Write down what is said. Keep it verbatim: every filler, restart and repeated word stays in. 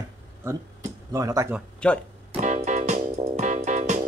Ấn. Rồi nó tạch rồi. Chơi.